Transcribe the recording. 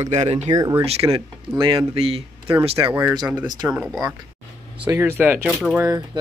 Plug that in here, and we're just going to land the thermostat wires onto this terminal block. So here's that jumper wire.